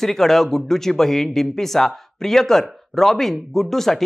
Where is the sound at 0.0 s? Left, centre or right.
Centre.